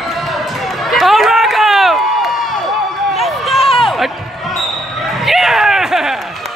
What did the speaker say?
Oh, Rocco! Let's go! Yeah!